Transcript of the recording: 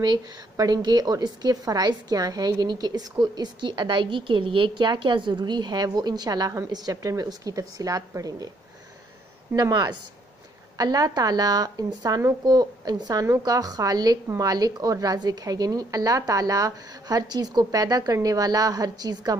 में पढ़ेंगे और इसके फ़राइज़ क्या हैं, यानी कि इसको इसकी अदायगी के लिए क्या क्या ज़रूरी है, वो इंशाअल्लाह हम इस चैप्टर में उसकी तफसीलात पढ़ेंगे। नमाज़। अल्लाह ताला इंसानों का खालिक, मालिक और राज़िक है, यानी अल्लाह ताला हर चीज़ को पैदा करने वाला, हर चीज़ का।